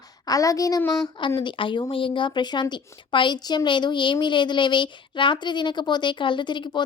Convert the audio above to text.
అలాగేనమ్మా అన్నది అయోమయంగా ప్రశాంతి. పైత్యం లేదు, ఏమీ లేదు లేవే, రాత్రి తినకపోతే కళ్ళు తిరిగిపోతాయి.